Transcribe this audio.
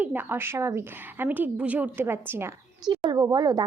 না অস্বাভাবিক, আমি ঠিক বুঝে উঠতে পারছি না। কী বলবো বলো?